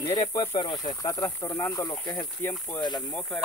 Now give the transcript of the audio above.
Mire pues, pero se está trastornando lo que es el tiempo de la atmósfera.